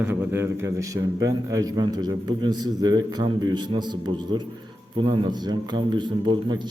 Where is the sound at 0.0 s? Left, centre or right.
Centre.